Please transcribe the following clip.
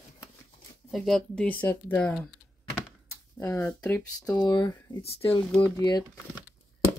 I got this at the thrift store. It's still good yet.